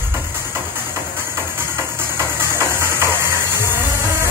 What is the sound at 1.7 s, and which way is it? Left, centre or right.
Music, right.